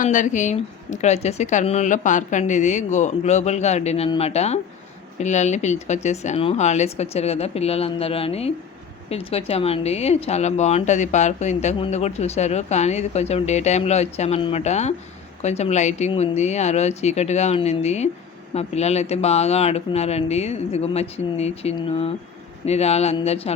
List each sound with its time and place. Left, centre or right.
0.0 s speech: left